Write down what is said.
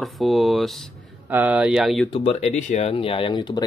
Corvus yang YouTuber Edition ya, yang YouTuber.